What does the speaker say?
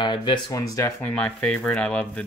This one's definitely my favorite. I love the